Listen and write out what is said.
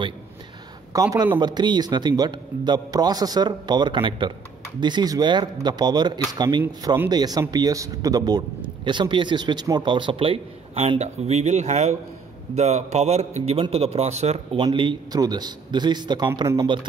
Component number 3 is nothing but the processor power connector. This is where the power is coming from the SMPS to the board. SMPS is switched mode power supply, and we will have the power given to the processor only through this. This is the component number 3.